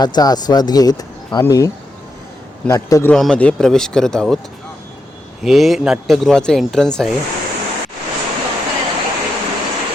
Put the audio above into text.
चहाचा आस्वाद घेत आम्ही नाट्यगृहामध्ये प्रवेश करत आहोत. हे नाट्यगृहाचं एंट्रन्स आहे.